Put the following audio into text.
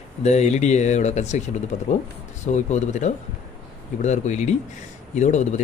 இந்த எல்இடியோட கன்ஸ்ட்ரக்ஷன் வந்து பார்த்துருவோம். ஸோ இப்போ வந்து பார்த்திங்கன்னா இப்படி தான் இருக்கும் எல்இடி. இதோட வந்து பார்த்திங்கன்னா.